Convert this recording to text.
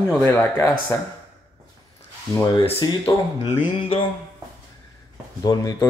De la casa, nuevecito, lindo, dormitorio.